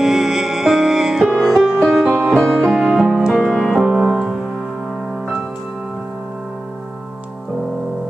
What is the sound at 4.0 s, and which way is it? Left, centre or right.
Music, centre.